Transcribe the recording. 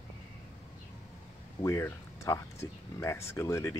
Where toxic masculinity.